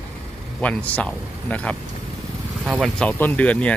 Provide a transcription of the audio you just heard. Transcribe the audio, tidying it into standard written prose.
วันเสาร์นะครับ ถ้าวันเสาร์ต้นเดือนเนี่ย